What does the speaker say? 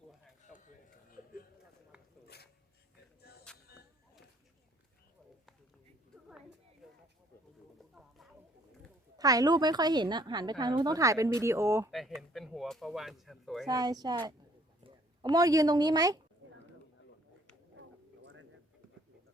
ถ่ายรูปไม่ค่อยเห็นอะหันไปทางนู้นต้องถ่ายเป็นวิดีโอ แต่เห็นเป็นหัวประวานชัดสวย ใช่ใช่โอโมยืนตรงนี้ไหม